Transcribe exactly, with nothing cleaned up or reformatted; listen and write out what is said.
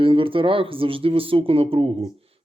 Інверторах завжди високу напругу.